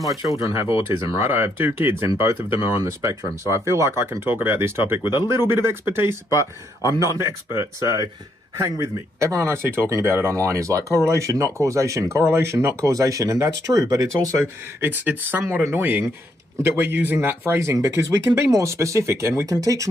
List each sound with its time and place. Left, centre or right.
0.4 s speech: right
7.0 s speech: right
14.4 s speech: right